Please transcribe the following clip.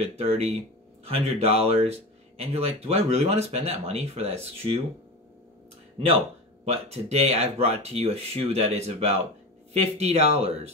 $30, $100, and you're like, do I really want to spend that money for that shoe? No, but today I've brought to you a shoe that is about $50.